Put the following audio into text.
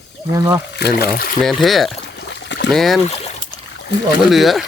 แม่นบ่ แม่นบ่แม่นแท้แม่นบ่เหลือ